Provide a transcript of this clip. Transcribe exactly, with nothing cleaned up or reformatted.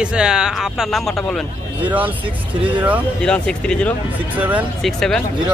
আপনার নাম্বারটা বলবেন। Zero one six three zero zero one six three zero six seven six seven. Zero.